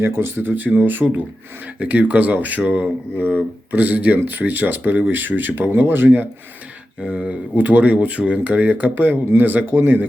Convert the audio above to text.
Конституційного суду, який вказав, що президент в свій час, перевищуючи повноваження, утворив оцю НКРЕКП незаконний,